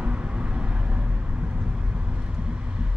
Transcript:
(no speech)